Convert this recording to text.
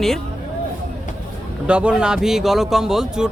Double নাভি, গলকম্বল, চুট।